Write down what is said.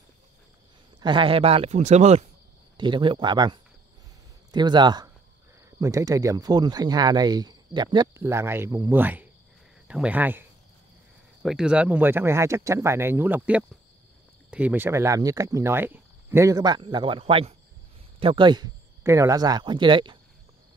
22, 23 lại phun sớm hơn thì nó có hiệu quả bằng. Thế bây giờ mình thấy thời điểm phun Thanh Hà này đẹp nhất là ngày mùng 10 tháng 12. Vậy từ giờ đến mùng 10 tháng 12 chắc chắn vải này nhú lộc tiếp. Thì mình sẽ phải làm như cách mình nói. Nếu như các bạn là các bạn khoanh theo cây, cây nào lá già khoanh cây đấy.